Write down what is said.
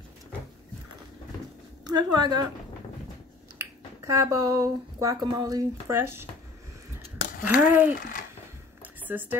That's what I got. Cabo guacamole fresh. All right, sister.